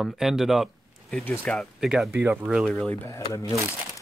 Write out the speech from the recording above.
Ended up, it got beat up really, really bad. I mean, it was